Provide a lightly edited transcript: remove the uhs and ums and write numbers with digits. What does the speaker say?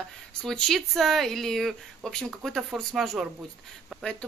случится или, в общем, какой-то форс-мажор будет. Поэтому